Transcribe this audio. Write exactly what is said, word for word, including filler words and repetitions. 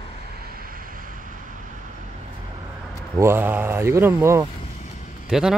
와, 이거는 뭐 대단한.